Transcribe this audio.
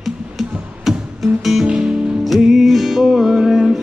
Days bored and